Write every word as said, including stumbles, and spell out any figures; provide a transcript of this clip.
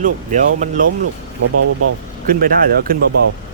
ลูกเดี๋ยวมันล้มลูกเบาๆเบาๆขึ้นไปได้แต่ว่าขึ้นเบาๆ